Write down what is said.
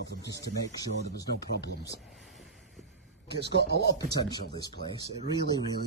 Of them just to make sure there was no problems. It's got a lot of potential, this place. It really, really